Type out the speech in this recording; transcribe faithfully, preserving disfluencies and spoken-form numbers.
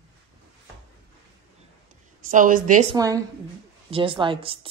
So is this one just like